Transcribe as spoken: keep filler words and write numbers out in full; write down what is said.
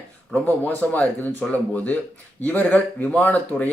ரொம்ப மோசமாக இருக்குதுன்னு சொல்லும்போது இவர்கள் விமானத்துறையை.